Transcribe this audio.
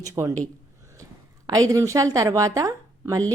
5 నిమిషాల తర్వాత మళ్ళీ.